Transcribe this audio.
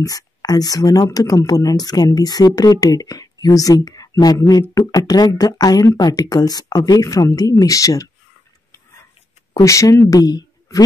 As one of the components can be separated using magnet to attract the iron particles away from the mixture. Question B.